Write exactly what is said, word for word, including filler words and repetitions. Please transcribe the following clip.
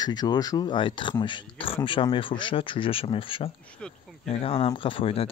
Чӯҷаҳошу ай тухмаш, тухмша мефурӯшад, чӯҷаша мефурӯшад. Мега, анамқа фоида.